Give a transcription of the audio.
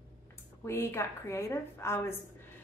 We got creative. I was